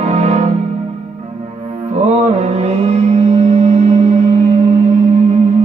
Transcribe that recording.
For me.